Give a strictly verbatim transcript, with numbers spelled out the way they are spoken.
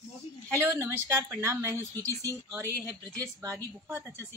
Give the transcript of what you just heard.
Hello नमस्कार प्रणाम, मैं हूँ स्वीटी सिंह और ये है ब्रजेश बागी। बहुत अच्छा।